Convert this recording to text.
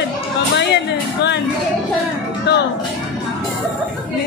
Babayan, 1, 2.